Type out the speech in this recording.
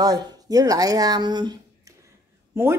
Rồi với lại muối.